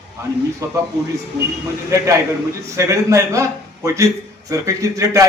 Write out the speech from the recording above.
आणि मी स्वतः police, police म्हणजे ते टायगर म्हणजे सगळेच नाही ना, क्वचित सर्कशीतले टायगर.